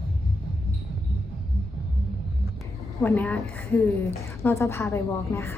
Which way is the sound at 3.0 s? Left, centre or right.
Centre.